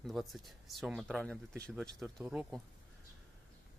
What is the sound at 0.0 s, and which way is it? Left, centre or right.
Speech, centre.